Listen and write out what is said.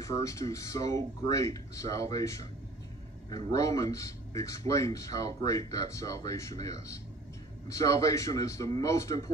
Refers to so great salvation. And Romans explains how great that salvation is. And salvation is the most important.